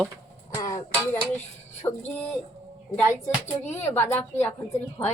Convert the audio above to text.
নিরামিষ সবজি, ডাল চচ্চড়ি, বাঁধাকপি এখন তো হয়।